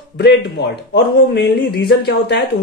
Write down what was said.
Bread mould. और वो mainly reason क्या होता है, तो